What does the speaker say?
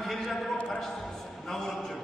Келе жатыр ғой, қарашы, наоборот жүр.